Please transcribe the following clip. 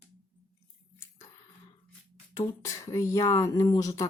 Тут я не можу так.